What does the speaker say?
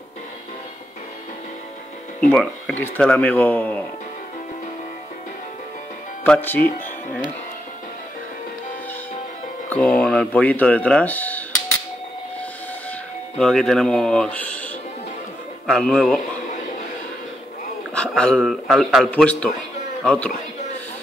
Bueno, aquí está el amigo Pachi, con el pollito detrás. Luego aquí tenemos al nuevo, al puesto, a otro.